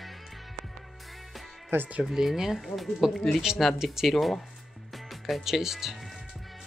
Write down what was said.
Поздравления. Вот лично от Дегтярева. Такая честь.